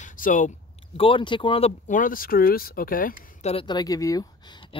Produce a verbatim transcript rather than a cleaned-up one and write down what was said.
So go ahead and take one of the one of the screws, okay, that, that I give you.